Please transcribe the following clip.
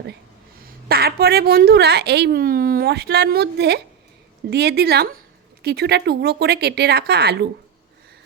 তারপরে বন্ধুরা এই মশলার মধ্যে দিয়ে দিলাম কিছুটা টুকরো করে কেটে রাখা আলু।